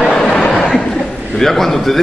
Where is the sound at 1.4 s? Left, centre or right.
Centre.